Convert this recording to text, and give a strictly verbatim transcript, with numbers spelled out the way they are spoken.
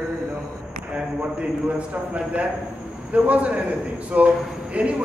You know, and what they do and stuff like that. There wasn't anything. So anyway.